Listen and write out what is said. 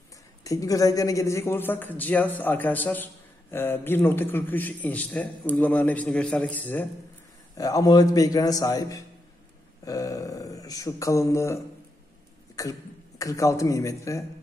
Teknik özelliklerine gelecek olursak cihaz arkadaşlar 1.43 inçte. Uygulamaların hepsini gösterdik size. AMOLED bir ekrana sahip. Şu kalınlığı 40, 46 mm.